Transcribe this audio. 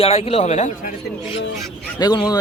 2.5 kilo হবে না? দেখুন।